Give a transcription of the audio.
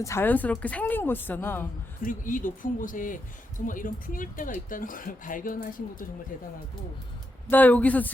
자연스럽게 생긴 것이잖아. 그리고 이 높은 곳에 정말 이런 풍물대가 있다는 걸 발견하신 것도 정말 대단하고. 나 여기서.